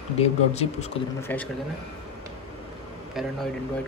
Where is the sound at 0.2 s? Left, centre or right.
Centre.